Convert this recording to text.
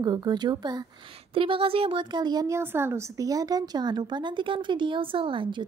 Gogo Jopa. Terima kasih ya buat kalian yang selalu setia dan jangan lupa nantikan video selanjutnya.